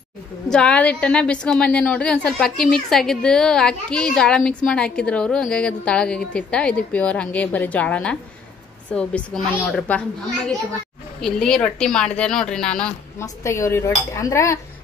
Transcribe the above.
ಜೋಳದ ಹಿಟ್ಟನ್ನ ಬಿಸ್ಕೊಂಬಂದೆ ನೋಡ್ರಿ. ಒಂದು ಸ್ವಲ್ಪ ಅಕ್ಕಿ ಮಿಕ್ಸ್ ಆಗಿದ್ದು, ಅಕ್ಕಿ ಜೋಳ ಮಿಕ್ಸ್ ಮಾಡಿ ಹಾಕಿದ್ರು ಅವರು, ಹಂಗಾಗಿ ಅದು ತಳಗಾಗಿತ್ತು ಹಿಟ್ಟ. ಇದು ಪ್ಯೂರ್ ಹಾಗೆ ಬರೀ ಜೋಳನ. ಸೊ ಬಿಸ್ಕೊಂಬಂದು ನೋಡ್ರಪ್ಪ. ಇಲ್ಲಿ ರೊಟ್ಟಿ ಮಾಡಿದೆ ನೋಡ್ರಿ ನಾನು, ಮಸ್ತಾಗಿ ಅವ್ರಿ ರೊಟ್ಟಿ. ಅಂದ್ರೆ.